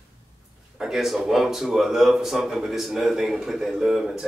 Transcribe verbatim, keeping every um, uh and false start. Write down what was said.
I guess, a want to or love for something, but it's another thing to put that love into